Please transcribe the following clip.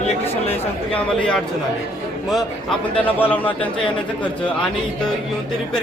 इलेक्ट्रिशियनला हे सांगतो की आम्हाला ही अडचण आली, मग आपण त्यांना बोलावणार, त्यांचा येण्याचा खर्च आणि इथं येऊन ते रिपेअर.